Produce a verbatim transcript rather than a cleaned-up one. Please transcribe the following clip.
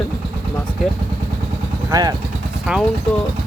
মাস্কের higher sound তো।